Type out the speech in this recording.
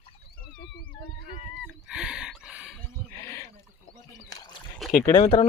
खेकडे मित्रांनो.